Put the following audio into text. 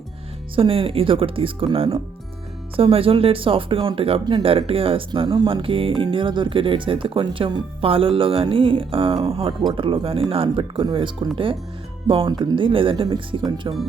So నేను ఇది ఒకటి తీసుకున్నాను. సో మెజోల్ డేట్స్ సాఫ్ట్గా ఉంటాయి కాబట్టి నేను డైరెక్ట్గా వేస్తున్నాను. మనకి ఇండియాలో దొరికే డేట్స్ అయితే కొంచెం పాలల్లో కానీ హాట్ వాటర్లో కానీ నానబెట్టుకొని వేసుకుంటే బాగుంటుంది. లేదంటే మిక్సీ కొంచెం.